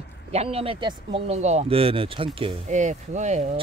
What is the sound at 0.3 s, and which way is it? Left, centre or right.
Speech, right.